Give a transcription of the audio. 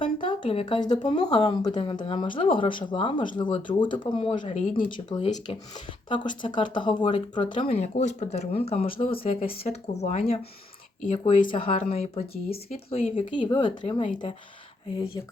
Пентаклів, якась допомога вам буде надана, можливо, грошова, можливо, друг допоможе, рідні чи близькі. Також ця карта говорить про отримання якогось подарунка, можливо, це якесь святкування якоїсь гарної події світлої, в якій ви отримаєте.